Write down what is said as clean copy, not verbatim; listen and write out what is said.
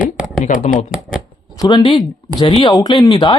మీకు అర్థమవుతుంది. చూడండి, జరీ అవుట్లైన్ మీద.